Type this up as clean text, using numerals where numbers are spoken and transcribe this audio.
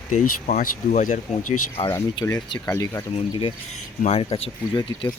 23/5/2025। আর আমি চলে যাচ্ছি কালীঘাট মন্দিরে মায়ের কাছে পুজো দিতে।